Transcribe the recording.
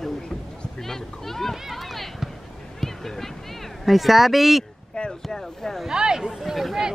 Remember Kobe? Nice, Abby. Go, go, go. Nice.